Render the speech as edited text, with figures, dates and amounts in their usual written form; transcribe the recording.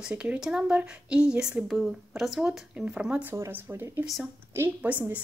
Security number, и если был развод, информацию о разводе, и все. И 80.